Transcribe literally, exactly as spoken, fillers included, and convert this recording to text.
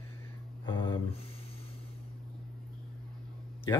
Um, yeah.